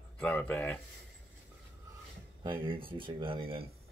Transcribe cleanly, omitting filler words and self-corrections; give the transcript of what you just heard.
'Cause I'm a bear. Hey, you take the honey then.